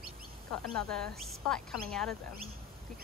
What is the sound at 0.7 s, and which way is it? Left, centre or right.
Speech, centre.